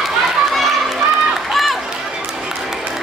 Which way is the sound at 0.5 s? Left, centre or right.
Centre.